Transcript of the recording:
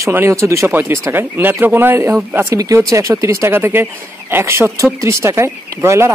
সোনালী হচ্ছে 235 টাকায়। নেত্রকোনায় আজকে বিক্রি হচ্ছে 130 টাকা থেকে 136 টাকায় ব্রয়লার।